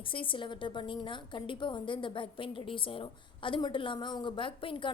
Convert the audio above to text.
Exercise சிலவற்றை பண்ணிங்கன்னா கண்டிப்பாக வந்து இந்த back pain reduce ஆயிரும். அது மட்டும் இல்லாமல் உங்கள் பேக் பெயின்கான.